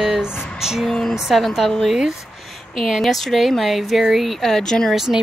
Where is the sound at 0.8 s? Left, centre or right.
Centre.